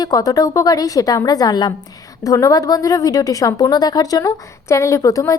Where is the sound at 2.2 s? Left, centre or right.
Left.